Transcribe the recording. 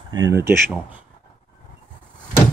And additional.